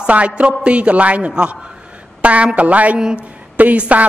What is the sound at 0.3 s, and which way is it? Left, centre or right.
A man's voice, right.